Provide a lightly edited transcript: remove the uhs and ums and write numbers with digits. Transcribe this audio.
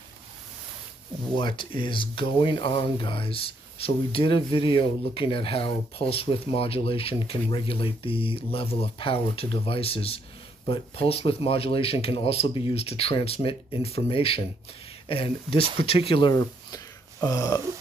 What is going on, guys? So we did a video looking at how pulse width modulation can regulate the level of power to devices, but pulse width modulation can also be used to transmit information. And this particular